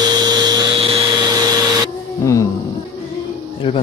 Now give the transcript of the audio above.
일반.